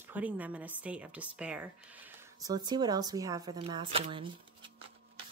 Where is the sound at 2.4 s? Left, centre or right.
Centre.